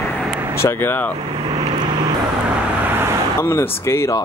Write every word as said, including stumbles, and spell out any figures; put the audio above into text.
Check it out. I'm gonna skate off.